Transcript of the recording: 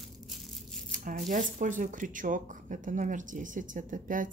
Я использую крючок, это номер 10, это 5.